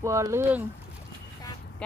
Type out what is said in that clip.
ពណ៌លឿង។